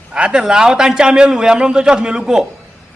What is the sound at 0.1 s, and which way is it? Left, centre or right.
A man's voice, centre.